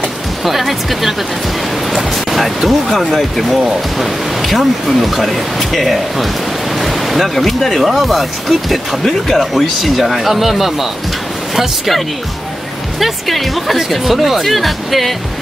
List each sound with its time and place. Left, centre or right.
0.4 s speech: centre
2.3 s speech: centre
13.0 s speech: centre